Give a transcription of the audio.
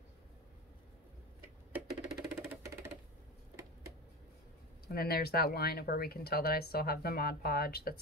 And then there's that line of where we can tell that I still have the Mod Podge that's